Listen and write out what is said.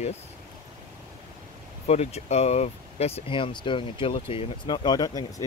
Footage of Bassett Hounds doing agility, and it's not, I don't think it's